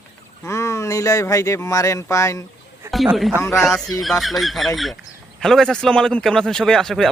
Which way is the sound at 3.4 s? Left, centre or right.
Left.